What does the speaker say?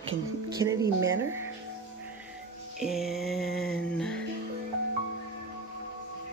Kennedy Manor in.